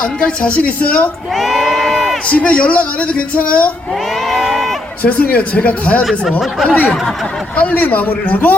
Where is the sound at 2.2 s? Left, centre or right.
Left.